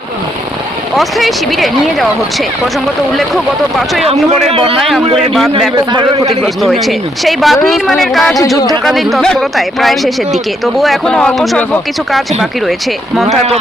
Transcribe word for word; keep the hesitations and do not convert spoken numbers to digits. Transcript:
অস্থায়ী শিবিরে নিয়ে যাওয়া হচ্ছে। প্রসঙ্গত উল্লেখ্য, গত পাঁচই অক্টোবরের বন্যায় আমগুড়ির বাঁধ ব্যাপকভাবে ক্ষতিগ্রস্ত হয়েছে। সেই বাঁধ নির্মাণের কাজ যুদ্ধকালীন তৎপরতায় প্রায় শেষের দিকে, তবুও এখনো অল্প স্বল্প কিছু কাজ বাকি রয়েছে। মন্থার।